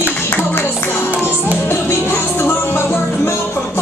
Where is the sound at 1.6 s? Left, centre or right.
Left.